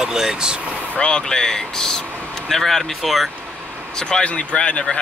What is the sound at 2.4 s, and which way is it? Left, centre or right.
Speech, centre.